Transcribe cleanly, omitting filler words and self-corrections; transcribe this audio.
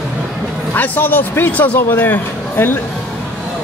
I saw those pizzas over there. And